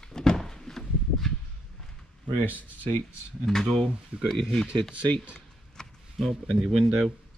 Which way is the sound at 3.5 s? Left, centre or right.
Centre.